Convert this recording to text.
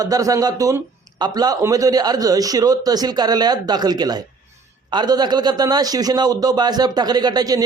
मतदारसंघातून आपला उमेदवारी अर्ज शिरोळ तहसील कार्यालयात दाखल केला आहे. अर्ज दाखल करताना शिवसेना उद्धव बाळासाहेब ठाकरे गटाचे.